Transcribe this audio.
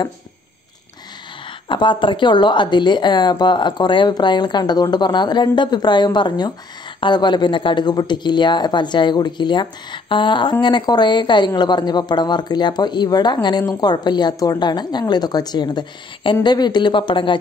അപ്പോൾ അത്രയ്ക്കുള്ളൂ അതിൽ. അപ്പോൾ കുറേ അഭിപ്രായങ്ങൾ കണ്ടതുകൊണ്ട് പറഞ്ഞാൽ രണ്ട് അഭിപ്രായവും പറഞ്ഞു. അതുപോലെ പിന്നെ കടുക് പൊട്ടിക്കില്ല, പാൽച്ചായ കുടിക്കില്ല, അങ്ങനെ കുറേ കാര്യങ്ങൾ പറഞ്ഞ് പപ്പടം വറുക്കില്ല. അപ്പോൾ ഇവിടെ അങ്ങനെയൊന്നും കുഴപ്പമില്ലാത്തതുകൊണ്ടാണ് ഞങ്ങളിതൊക്കെ ചെയ്യണത്. എന്റെ വീട്ടിൽ പപ്പടം കാച്ചി.